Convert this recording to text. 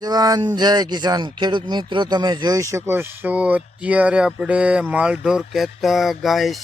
જવાન જય કિસાન. ખેડૂત મિત્રો, તમે જોઈ શકો છો, અત્યારે આપણે માલઢોર કહેતા ગાય.